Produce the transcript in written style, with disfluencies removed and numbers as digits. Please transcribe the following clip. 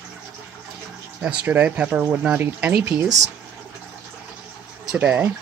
Yesterday, Pepper would not eat any peas. Today,